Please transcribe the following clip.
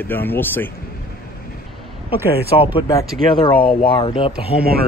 Done. We'll see. Okay, it's all put back together, all wired up. The homeowner